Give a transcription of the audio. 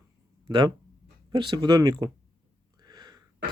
Да? Персик в доміку.